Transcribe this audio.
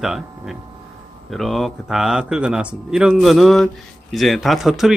예. 이렇게 다 긁어 놨습니다. 이런 거는 이제 다 터트리.